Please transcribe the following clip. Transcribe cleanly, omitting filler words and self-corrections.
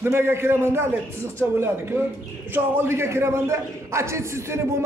Nimaga kiramanda, haligi chiziqcha bo'ladi-ku. O'sha oldiga kiramanda, очистительный.